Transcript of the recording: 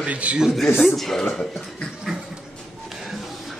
Mentira. Deixa isso pra lá.